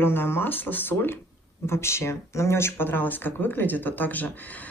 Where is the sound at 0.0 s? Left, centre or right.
Left.